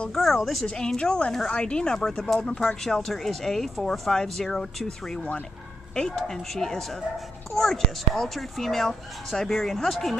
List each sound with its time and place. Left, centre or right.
0.1 s a woman's voice: centre
0.7 s speech: centre
2.0 s speech: centre